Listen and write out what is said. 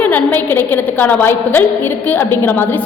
நன்மை கிடைக்கிறதுக்கான வாய்ப்புகள் இருக்கு அப்படிங்கிற மாதிரி.